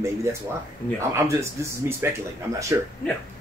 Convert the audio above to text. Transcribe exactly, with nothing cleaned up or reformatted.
Maybe that's why. Yeah. I'm, I'm just, this is me speculating. I'm not sure. Yeah.